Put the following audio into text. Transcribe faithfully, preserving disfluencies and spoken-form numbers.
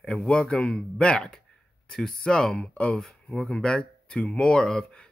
And welcome back to some of, welcome back to more of